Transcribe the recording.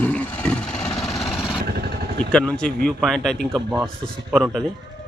ఇక్కడ నుంచి view point అయితే ఇంకా మస్తు సూపర్ ఉంటుంది.